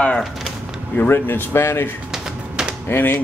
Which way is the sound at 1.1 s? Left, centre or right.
Left.